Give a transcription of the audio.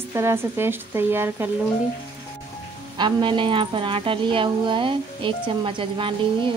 इस तरह से पेस्ट तैयार कर लूँगी। अब मैंने यहाँ पर आटा लिया हुआ है, 1 चम्मच अजवाइन ली हुई है।